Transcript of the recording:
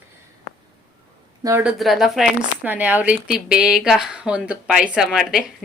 ನೋಡಿದ್ರಲ್ಲ ಫ್ರೆಂಡ್ಸ್, ನಾನು ಯಾವ ರೀತಿ ಬೇಗ ಒಂದು ಪಾಯಸ ಮಾಡಿದೆ.